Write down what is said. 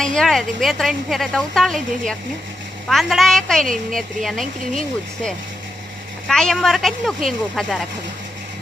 જડે બે ત્રણ ફેરે તો ઉતાર લીધી હિયાકની. પાંદડા એ કઈ નહીં નેત્રિયા, નકર્યું હિંગું જ છે. કાયમ વાર કેટલું હિંગું ખાધા રાખે.